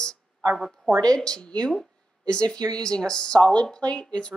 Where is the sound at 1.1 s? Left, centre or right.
Left.